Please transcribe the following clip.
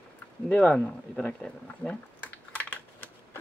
では、いただきたいと思いますね。